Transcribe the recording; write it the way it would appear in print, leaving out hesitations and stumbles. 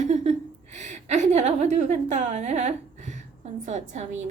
อ่ะเดี๋ยวเรามาดูกันต่อนะคะ คนโสดชาวมี